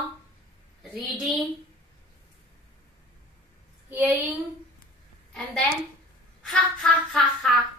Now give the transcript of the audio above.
Reading, hearing, and then ha ha ha ha.